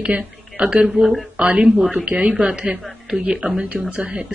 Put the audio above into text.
है, अगर वो आलिम हो तो क्या ही बात है। तो ये अमल जो सा है।